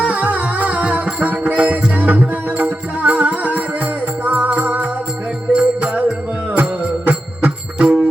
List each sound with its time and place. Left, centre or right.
0.0 s music: right
5.5 s music: centre
6.6 s music: right